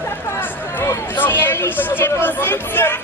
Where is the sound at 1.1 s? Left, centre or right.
Left.